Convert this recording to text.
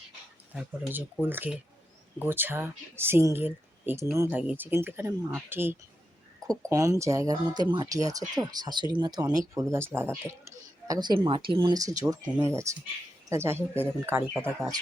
তারপরে ওই যে কলকে, গোছা, সিঙ্গেল এগুলোও লাগিয়েছি। কিন্তু এখানে মাটি খুব কম জায়গার মধ্যে মাটি আছে তো, শাশুড়ি মা তো অনেক ফুল গাছ লাগাতেন, এখন সেই মাটি মনে হচ্ছে জোর কমে গেছে। তা যাই হোক, এই দেখুন কারি পাতা গাছ।